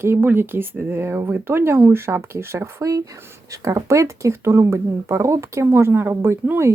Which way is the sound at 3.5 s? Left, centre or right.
Right.